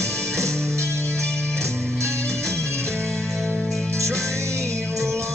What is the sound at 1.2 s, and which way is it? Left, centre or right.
Music, centre.